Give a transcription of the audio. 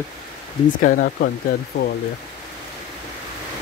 These kind of content for you.